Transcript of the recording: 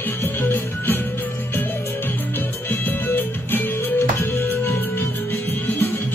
(no speech)